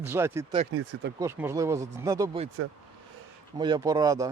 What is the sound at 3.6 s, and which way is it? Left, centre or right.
Speech, centre.